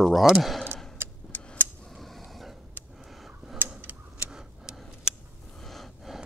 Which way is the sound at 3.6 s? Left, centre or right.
Right.